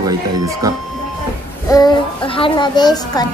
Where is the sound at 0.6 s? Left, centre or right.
Centre.